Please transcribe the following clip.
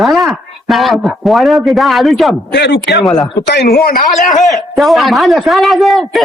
ના ના, ફોને કીધા આલુ ચમ? તે રૂપિયા તૈન હું ના લે હે. તો અમારે નશા લાગે.